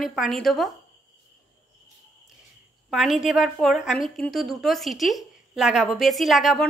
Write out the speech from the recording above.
আমি পানি দেবো। পানি দেওয়ার পর আমি কিন্তু দুটো সিটি লাগাবো, বেশি লাগাবো।